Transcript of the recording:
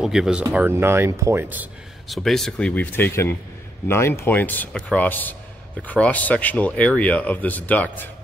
Will give us our 9 points. So basically we've taken 9 points across the cross-sectional area of this duct.